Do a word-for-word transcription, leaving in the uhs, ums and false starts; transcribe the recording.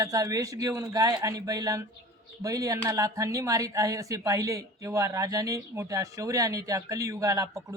वेश घेऊन गाय आणि बैलां बैल यांना लाथांनी मारीत आहे असे पाहिले, तेव्हा राजाने मोठ्या शौर्याने त्या कलियुगाला पकडून.